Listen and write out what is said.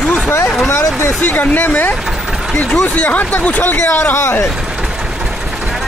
Juice है हमारे देसी गन्ने में कि जूस यहाँ तक उछल के आ रहा है।